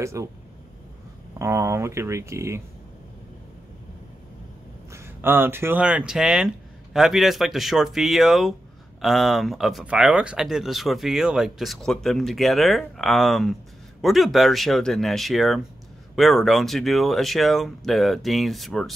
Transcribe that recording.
Oh, look at Riki. 210. I hope you guys like the short video of the fireworks. I did the short video, like just clip them together. We'll do a better show than next year. We were going to do a show. The things were